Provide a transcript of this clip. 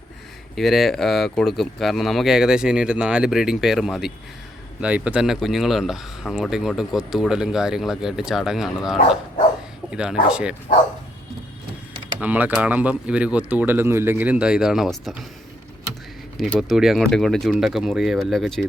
ഇവരെ കൊടുക്കും. കാരണം നമുക്ക് ഏകദേശം ഇനി ഒരു 4 ബ്രീഡിങ് പെയർ മതി. ഇതാ ഇപ്പം തന്നെ കുഞ്ഞുങ്ങൾ കണ്ടോ, അങ്ങോട്ടും ഇങ്ങോട്ടും കൊത്തുകൂടലും കാര്യങ്ങളൊക്കെ ആയിട്ട് ചടങ്ങാണ്. ഇതാണ്ട, ഇതാണ് വിഷയം. നമ്മളെ കാണുമ്പം ഇവർ കൊത്തുകൂടലൊന്നും ഇല്ലെങ്കിലും ഇതാ ഇതാണ് അവസ്ഥ. ഇനി കൊത്തുകൂടി അങ്ങോട്ടും ഇങ്ങോട്ടും ചുണ്ടൊക്കെ മുറിയെ വല്ലതൊക്കെ ചെയ്ത്.